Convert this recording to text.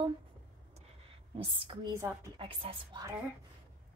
I'm going to squeeze out the excess water.